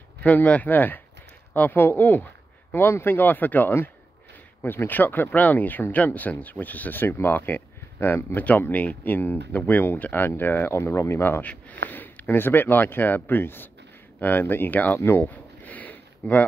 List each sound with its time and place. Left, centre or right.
0.2 s speech: left
10.7 s speech: left
11.4 s speech: left
15.0 s a sound: left